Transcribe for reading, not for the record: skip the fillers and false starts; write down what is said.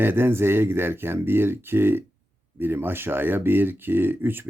M'den Z'ye giderken 1, 2 birim aşağıya, 1, 2, 3.